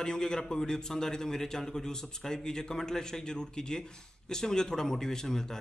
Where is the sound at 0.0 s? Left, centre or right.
Centre.